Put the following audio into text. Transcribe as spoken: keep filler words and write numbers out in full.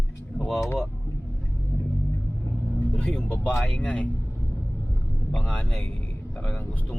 Kawawa. Pero yung babae nga eh. Panganay, talagang gustong.